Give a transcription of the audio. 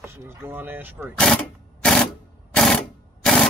She was going in straight.